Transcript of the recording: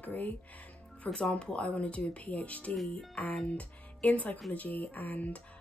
Degree. For example, I want to do a PhD and in psychology, and